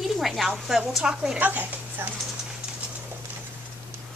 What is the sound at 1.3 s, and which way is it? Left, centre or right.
Speech, right.